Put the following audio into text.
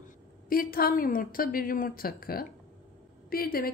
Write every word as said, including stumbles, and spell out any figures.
Bir tam yumurta, bir yumurta akı, bir demet.